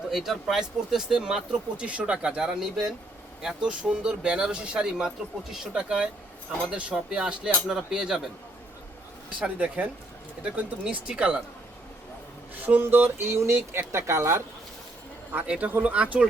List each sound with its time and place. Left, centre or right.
0.1 s speech: centre
9.4 s speech: centre
12.6 s speech: right
15.3 s speech: centre